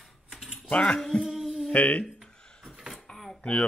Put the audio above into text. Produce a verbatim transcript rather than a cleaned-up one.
Va? Hej. Nu gör